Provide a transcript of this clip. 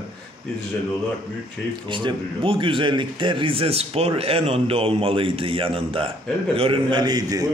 Bir Rizeli olarak büyük keyif ve onur duyuyorum. İşte bu güzellikte Rizespor en önde olmalıydı yanında. Elbette. Görünmeliydi. Yani.